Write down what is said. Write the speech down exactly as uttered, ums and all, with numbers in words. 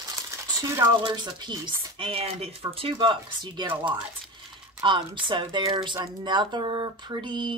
two dollars a piece, and for two bucks you get a lot. Um, so there's another pretty